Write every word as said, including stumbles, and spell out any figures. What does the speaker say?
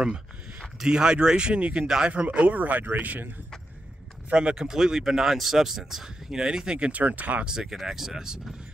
From dehydration, you can die from overhydration from a completely benign substance. You know, anything can turn toxic in excess.